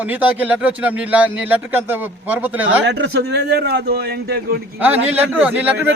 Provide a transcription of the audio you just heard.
నీ తాకి లెటర్ వచ్చిన నీ లెటర్కి అంత పరపతి లేదా? లెటర్ చదివేదే రాదు వెంకటేగౌడికి. నీ లెటర్.